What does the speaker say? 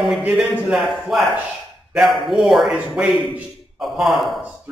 When we give in to that flesh, that war is waged upon us.